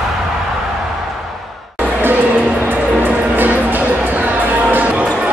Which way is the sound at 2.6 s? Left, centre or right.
Right.